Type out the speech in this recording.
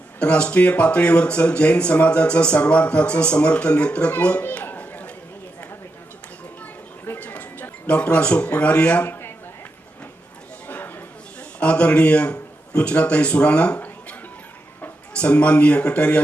राष्ट्रीय पातळीवरचं जैन समाजाचं सर्वार्थाचं समर्थ नेतृत्व डॉक्टर अशोक पगारिया, आदरणीय रुचिराताई सुराणा, सन्माननीय कटारिया.